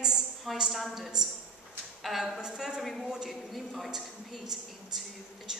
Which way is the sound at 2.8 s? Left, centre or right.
Centre.